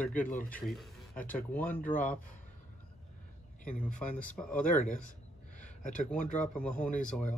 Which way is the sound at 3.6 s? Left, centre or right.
Left.